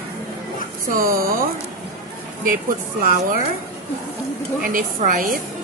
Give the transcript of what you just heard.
So they put flour and they fry it.